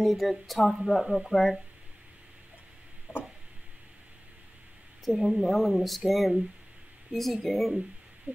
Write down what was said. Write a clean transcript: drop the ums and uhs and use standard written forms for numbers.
Need to talk about real quick. Dude, I'm nailing this game. Easy game.